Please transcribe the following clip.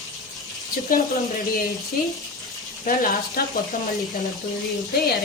Chicken குழம்பு ready ஆயிடுச்சு. இப்போ லாஸ்ட்டாக கொத்தமல்லி தழை தூவி விட்டு.